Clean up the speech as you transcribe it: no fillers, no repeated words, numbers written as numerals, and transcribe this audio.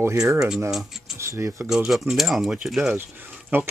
Here and see if it goes up and down, which it does. Okay.